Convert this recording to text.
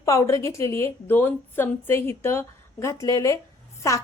Powder घेतलेली आहे. 2 चमचे इथं घातलेले.